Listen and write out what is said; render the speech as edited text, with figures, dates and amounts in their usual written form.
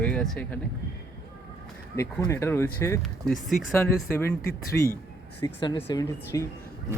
হয়ে গেছে এখানে। দেখুন, এটা রয়েছে যে 673, 673।